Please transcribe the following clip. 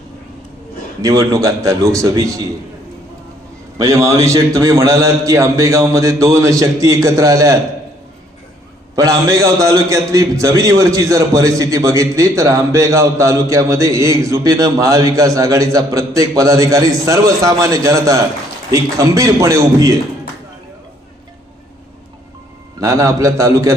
निवडणूक आता लोकसभेची आहे. म्हणजे माऊली शेठ, तुम्ही म्हणालात की आंबेगावमध्ये दोन शक्ती एकत्र आल्यात, पण आंबेगाव तालुक्यातली जमिनीवरची जर परिस्थिती बघितली तर आंबेगाव तालुक्यामध्ये एकजुटीनं महाविकास आघाडीचा प्रत्येक पदाधिकारी, सर्वसामान्य जनता ही खंबीरपणे उभी आहे. नाना, आपल्या तालुक्यात.